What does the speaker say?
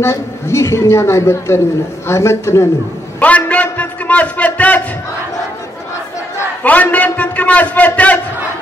ይህ እኛን አይመጥነንም። ፋኖን ትጥቅ ማስፈታት፣ ፋኖን ትጥቅ ማስፈታት።